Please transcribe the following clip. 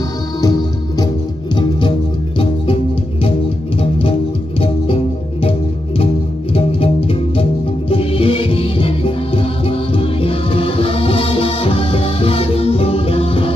(no speech)